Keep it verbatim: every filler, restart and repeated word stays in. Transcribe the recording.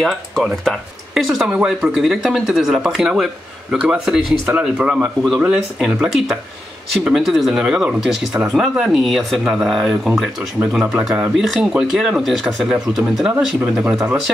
A conectar. Esto está muy guay porque directamente desde la página web lo que va a hacer es instalar el programa W L E D en la plaquita. Simplemente desde el navegador, no tienes que instalar nada ni hacer nada en concreto. Simplemente una placa virgen cualquiera, no tienes que hacerle absolutamente nada, simplemente conectar la